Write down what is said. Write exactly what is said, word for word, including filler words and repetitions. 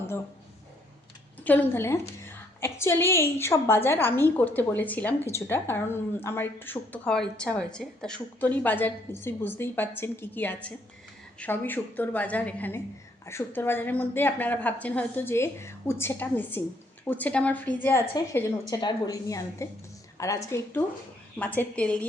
চলুন তাহলে। হ্যাঁ, অ্যাকচুয়ালি এই সব বাজার আমিই করতে বলেছিলাম কিছুটা, কারণ আমার একটু শুক্তো খাওয়ার ইচ্ছা হয়েছে। তা শুক্তোরই বাজার, নিশ্চয়ই বুঝতেই পারছেন কী কী আছে, সবই শুক্তোর বাজার এখানে। আর শুক্তোর বাজারের মধ্যে আপনারা ভাবছেন হয়তো যে উচ্ছেটা মিসিং, উচ্ছেটা আমার ফ্রিজে আছে, সেজন্য উচ্ছেটা আর বলিনি আনতে। আর আজকে একটু মাছের তেল দিয়ে।